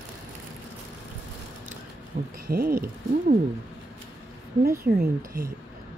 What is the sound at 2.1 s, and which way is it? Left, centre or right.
Speech, right.